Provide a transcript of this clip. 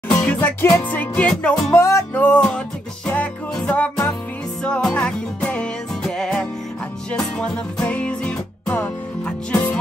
'Cause I can't take it no more, no. Take the shackles off my feet so I can dance, yeah. I just wanna praise you, I just